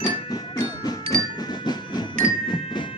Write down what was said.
(no speech)